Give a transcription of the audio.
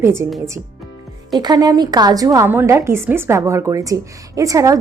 ভেজে নিয়েছি। এখানে আমি কাজু, আমন্ড আর কিশমিশ ব্যবহার করেছি। এছাড়াও।